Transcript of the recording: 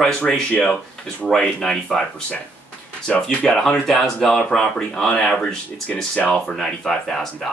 Price ratio is right at 95%. So if you've got a $100,000 property, on average, it's going to sell for $95,000.